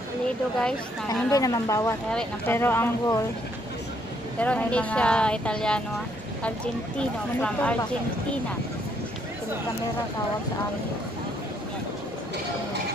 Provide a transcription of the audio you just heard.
Lido guys. Na hindi naman bawat. Pero ang goal. Pero hindi siya Italiano. Argentino. From Argentina. Telekamera tawag sa amin.